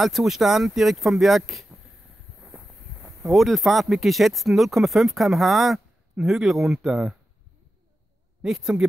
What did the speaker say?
Zustand, direkt vom Werk. Rodelfahrt mit geschätzten 0,5 km/h, einen Hügel runter. Nicht zum